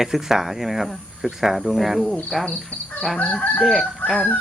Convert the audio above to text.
ศึกษาใช่ไหมครับ ศึกษาดูงาน ไปดูการแยกการ